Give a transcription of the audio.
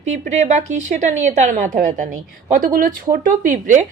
পিঁপড়ে বা কি সেটা নিয়ে তার মাথা ব্যথা নেই। কতগুলো ছোট পিঁপড়ে।